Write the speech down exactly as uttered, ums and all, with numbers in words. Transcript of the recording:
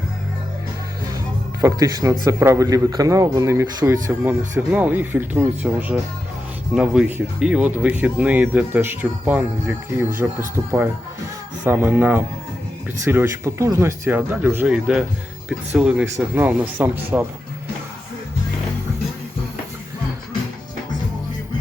Фактично це правий лівий канал, вони міксуються в моносигнал і фільтруються вже на вихід. І от вихідний йде теж тюльпан, який вже поступає саме на підсилювач потужності, а далі вже йде підсилений сигнал на сам саб.